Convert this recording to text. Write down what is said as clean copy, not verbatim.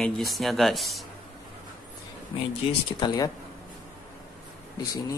Magisnya guys. Magis kita lihat di sini.